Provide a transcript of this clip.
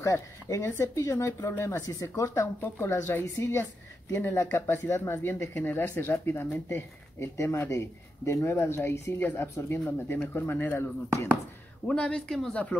En el cepillo no hay problema, si se corta un poco las raicillas, tiene la capacidad más bien de generarse rápidamente el tema de nuevas raicillas, absorbiendo de mejor manera los nutrientes. Una vez que hemos aflojado